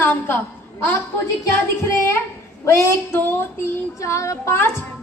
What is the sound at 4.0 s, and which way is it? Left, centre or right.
Speech, left.